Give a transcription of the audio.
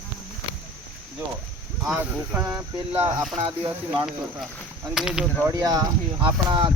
જો આ ગોફણ પેલા આપણા આદિવાસી માણસો અંગ્રેજો દોડ્યા આપણા.